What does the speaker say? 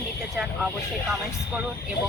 নিতে চান অবশ্যই কমেন্টস করুন এবং।